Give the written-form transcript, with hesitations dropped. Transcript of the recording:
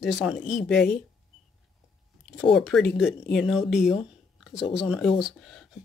This on eBay for a pretty good, you know, deal, because it was a